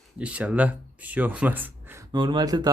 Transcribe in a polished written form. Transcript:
İnşallah bir şey olmaz. Normalde daha